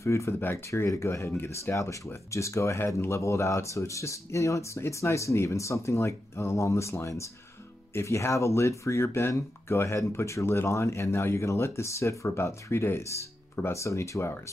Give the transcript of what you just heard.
Food for the bacteria to go ahead and get established with. Just go ahead and level it out so it's just, you know, it's nice and even, something like along this lines. If you have a lid for your bin, go ahead and put your lid on, and now you're going to let this sit for about 3 days, for about 72 hours.